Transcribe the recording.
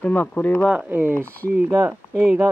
で、まあ、これは、A が